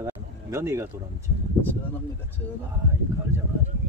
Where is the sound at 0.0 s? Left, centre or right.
Centre.